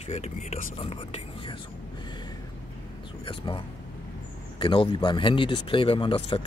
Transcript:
Ich werde mir das andere Ding hier so erstmal, genau wie beim Handy-Display, wenn man das